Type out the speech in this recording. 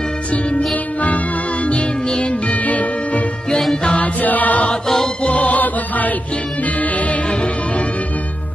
新年啊，年年年，愿大家都过个太平年。